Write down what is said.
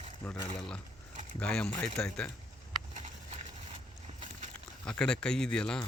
ನೋಡ್ರಿ, ಅಲ್ಲೆಲ್ಲ ಗಾಯ ಮಾಯ್ತೈತೆ. ಆ ಕಡೆ ಕೈ ಇದೆಯಲ್ಲ.